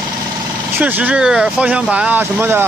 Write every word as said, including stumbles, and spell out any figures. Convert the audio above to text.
确实是方向盘啊什么的。